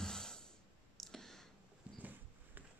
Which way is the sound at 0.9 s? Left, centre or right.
Centre.